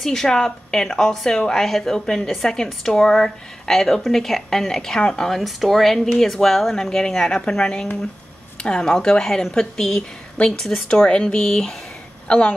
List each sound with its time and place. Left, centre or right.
0.0 s a woman's voice: centre
5.3 s a woman's voice: centre